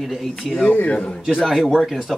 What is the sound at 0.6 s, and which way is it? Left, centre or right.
Speech, left.